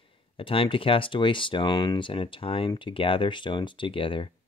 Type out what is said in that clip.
A time to cast away stones, and a time to gather stones together.